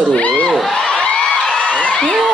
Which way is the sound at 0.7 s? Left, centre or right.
Left.